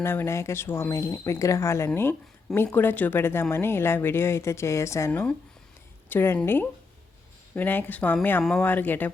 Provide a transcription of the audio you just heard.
వినాయక స్వామి విగ్రహాలన్నీ మీకు కూడా చూపెడదామని ఇలా వీడియో అయితే చేసాను. చూడండి, వినాయక స్వామి అమ్మవారి గెటప్.